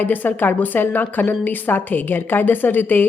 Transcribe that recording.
કાયદેસર કાર્બોસેલના ખનનની સાથે ગેરકાયદેસર રીતે.